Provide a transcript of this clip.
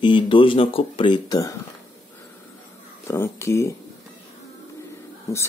E dois na cor preta. Então aqui.